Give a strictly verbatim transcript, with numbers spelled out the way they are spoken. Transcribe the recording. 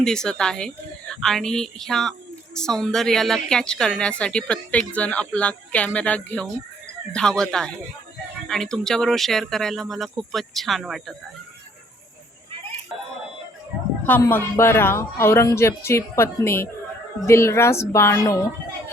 दिसत आहे आणि ह्या सौंदर्याला कॅच करण्यासाठी प्रत्येकजण आपला कॅमेरा घेऊन धावत आहे आणि तुमच्याबरोबर शेअर करायला मला खूपच छान वाटत आहे. हा मकबरा औरंगजेबची पत्नी दिलरास बानो.